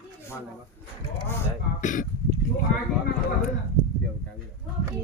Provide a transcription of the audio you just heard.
ฮ้อนเลยปะ ได้ ร้อนมาเดี๋ยวจังเลย